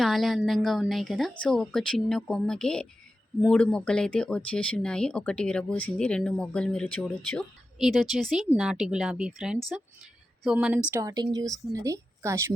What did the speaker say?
చాలా అందంగా ఉన్నాయి కదా. సో ఒక చిన్న కొమ్మకే 3 మొగ్గలు అయితే వచ్చేసి ఉన్నాయి. ఒకటి విరబూసింది, 2 మొగ్గలు మీరు చూడొచ్చు. ఇది వచ్చేసి నాటి గులాబీ ఫ్రెండ్స్. సో మనం స్టార్టింగ్ చూసుకున్నది కాశ్మీర్.